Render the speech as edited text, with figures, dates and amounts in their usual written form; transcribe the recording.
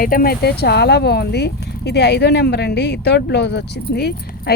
Item అయితే చాలా బాగుంది. ఇది 5వ నెంబర్ అండి. వితౌట్ బ్లౌజ్ వచ్చింది.